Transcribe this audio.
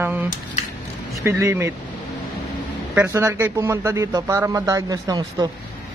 Ng speed limit. Personal kayo pumunta dito para ma-diagnose ng gusto.